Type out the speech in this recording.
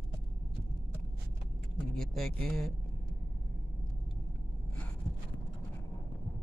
You get that good?